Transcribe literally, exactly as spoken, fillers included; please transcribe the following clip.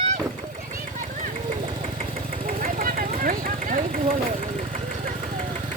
เฮ้ยเฮ้ยดูหัวโหลดเลย.